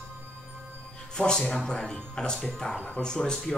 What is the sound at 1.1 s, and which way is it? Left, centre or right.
Speech, centre.